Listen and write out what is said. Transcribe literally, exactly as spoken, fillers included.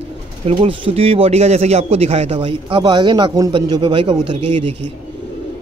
बिल्कुल सुती हुई बॉडी का, जैसे कि आपको दिखाया था भाई। अब आ गए नाखून पंजों पे भाई कबूतर के, ये देखिए।